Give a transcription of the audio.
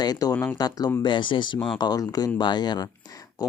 Ito ng tatlong beses, mga ka-old coin buyer. Kung